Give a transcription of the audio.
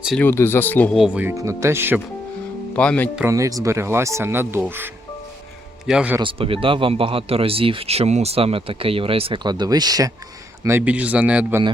Ці люди заслуговують на те, щоб пам'ять про них збереглася надовше. Я вже розповідав вам багато разів, чому саме таке єврейське кладовище найбільш занедбане.